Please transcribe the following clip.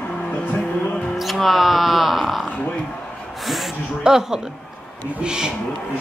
But take a look. Mwah. Oh, hold it.